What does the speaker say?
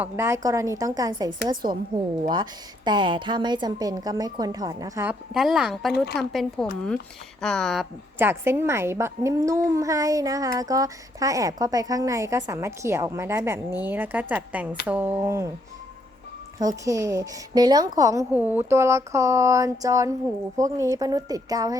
อกได้กรณีต้องการใส่เสื้อสวมหัว แต่ถ้าไม่จำเป็นก็ไม่ควรถอดนะคะ ด้านหลังปนุษทำเป็นผม จากเส้นไหมนิ่มๆให้นะคะ ก็ถ้าแอบเข้าไปข้างในก็สามารถเขี่ยออกมาได้แบบนี้ แล้วก็จัดแต่งทรง โอเค ในเรื่องของหูตัวละครจอนหูพวกนี้ปนุษติดกาวให้